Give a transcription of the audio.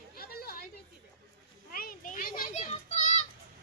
આ બોલો, અહીં બેસી દે.